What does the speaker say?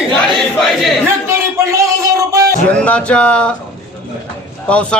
हेक्टरी 50,000 रुपये. यंदाच्या पावसाळ्यात.